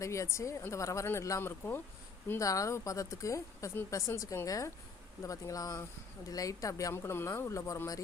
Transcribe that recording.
தடவியாச்சு. அந்த வர வரன்னு இல்லாமல் இருக்கும். இந்த அளவு பதத்துக்கு பிசைஞ்சுக்கோங்க. இந்த பார்த்தீங்களா, அப்படி லைட்டாக அப்படி அமுக்கணும்னா உள்ளே போகிற மாதிரி.